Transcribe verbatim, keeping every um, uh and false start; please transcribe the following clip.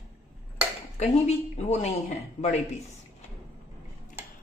कहीं भी वो नहीं है बड़े पीस।